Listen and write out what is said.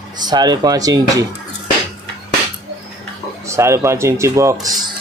5.5 ইঞ্চি, 5.5 ইঞ্চি box.